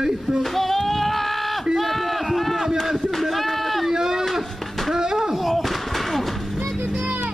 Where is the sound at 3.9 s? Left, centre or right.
Centre.